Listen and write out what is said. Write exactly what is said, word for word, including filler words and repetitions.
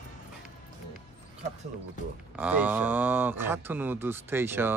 카튼우드. 아, 카튼우드 Station.